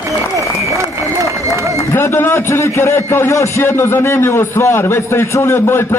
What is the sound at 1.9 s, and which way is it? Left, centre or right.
A man's voice, left.